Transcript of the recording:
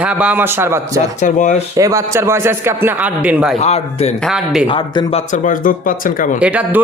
হ্যাঁ, বা আমার সার বাচ্চা। বাচ্চার বয়স? এই বাচ্চার বয়স আজকে আপনার 8 দিন ভাই। 8 দিন। হ্যাঁ, 8 দিন। 8 দিন বাচ্চার বয়স, দুধ পাচ্ছেন কেমন? এটা দুধ।